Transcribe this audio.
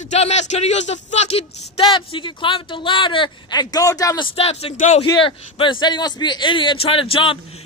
The dumbass could have used the fucking steps. He could climb up the ladder and go down the steps and go here. But instead he wants to be an idiot and try to jump.